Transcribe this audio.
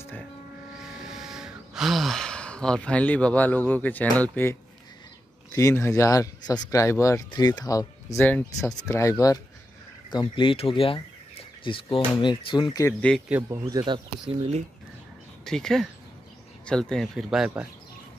है। हाँ, और फाइनली बाबा लोगों के चैनल पे 3000 subscriber, 3000 subscriber complete हो गया, जिसको हमें सुन के देख के बहुत ज़्यादा खुशी मिली। ठीक है, चलते हैं फिर, बाय बाय।